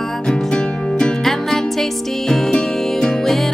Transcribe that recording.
And that tasty.